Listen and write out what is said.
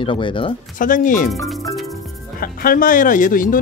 해야 되나? 사장님, 할마헤라 얘도